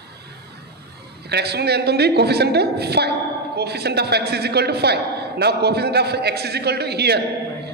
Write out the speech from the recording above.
ఇక్కడ X ముందు ఎంత ఉంది? Coefficient 5. Coefficient of x is equal to 5. Now coefficient of x is equal to here.